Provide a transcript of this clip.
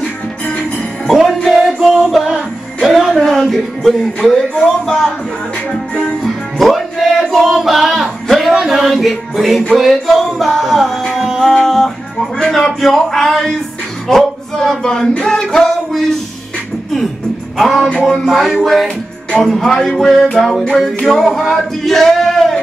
Bw'onneegomba era nange bwe nkwegomba. Bw'onneegomba era nange bwe nkwegomba. Open up your eyes, observe and make a wish. I'm on my way, on highway that with your heart, yeah.